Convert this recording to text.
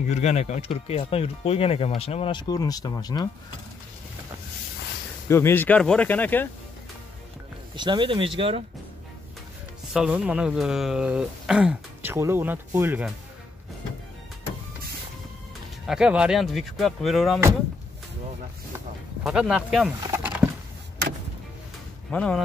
Yurgan ekan, 3 guruhga yaqin yurib qo'ygan ekan mashina. Mana shu ko'rinishda mashina. Yo'q, mejikar bor ekan aka. Ishlamaydi mejikari. Salon mana chexoli o'rnatib qo'yilgan. Aka, variant vikupga qilib beraveramizmi? Yo'q, naqdga. Faqat naqdgami? Mana.